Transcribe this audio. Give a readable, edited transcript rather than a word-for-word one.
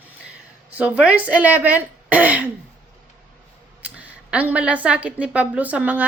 So verse 11, ang malasakit ni Pablo sa mga